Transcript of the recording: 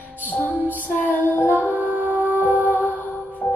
Some say love.